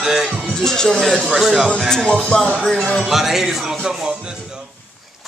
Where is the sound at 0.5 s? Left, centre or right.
Centre.